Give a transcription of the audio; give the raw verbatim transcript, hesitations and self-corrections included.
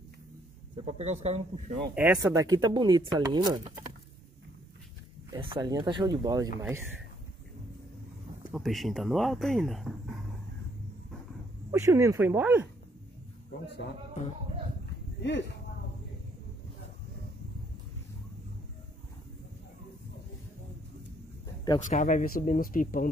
Isso é pra pegar os caras no puxão. Essa daqui tá bonita, essa linha, mano. Essa linha tá show de bola demais. O peixinho tá no alto ainda. Oxe, o Nino foi embora? Vamos almoçar. Ah. Pior que os caras vão ver subindo os pipão.